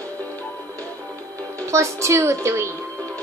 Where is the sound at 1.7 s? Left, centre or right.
Right.